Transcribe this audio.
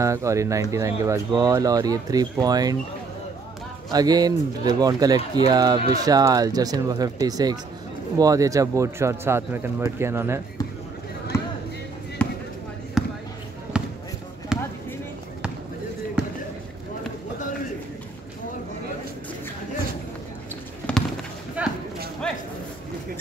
और ये 99 के पास बॉल और ये 3 point again rebound collect किया विशाल, जर्सी नंबर 56। बहुत ही अच्छा बोर्ड शॉट साथ में कन्वर्ट किया इन्होंने।